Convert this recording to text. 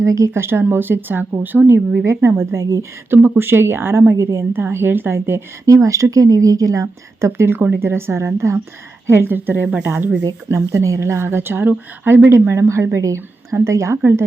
ಮದುವೆಗೆ ಕಷ್ಟ ಅನುಭವಿಸಿದ್ದು ಸಾಕು, ಸೊ ನೀವು ವಿವೇಕ್ನ ಮದುವೆಯಾಗಿ ತುಂಬ ಖುಷಿಯಾಗಿ ಆರಾಮಾಗಿರಿ ಅಂತ ಹೇಳ್ತಾ ಇದ್ದೆ. ನೀವು ಅಷ್ಟಕ್ಕೆ ನೀವು ಹೀಗೆಲ್ಲ ತಪ್ಪು ತಿಳ್ಕೊಂಡಿದ್ದೀರಾ ಸರ್ ಅಂತ ಹೇಳ್ತಿರ್ತಾರೆ. ಬಟ್ ಆದರೂ ವಿವೇಕ್ ನಂಬ್ತಾನೆ ಇರಲ್ಲ. ಆಗ ಚಾರು, ಅಳಬೇಡಿ ಮೇಡಮ್, ಅಳಬೇಡಿ ಅಂತ. ಯಾಕೆ ಅಳ್ತಾ